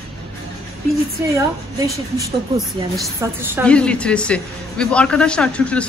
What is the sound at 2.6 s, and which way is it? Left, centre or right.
A man's voice, centre.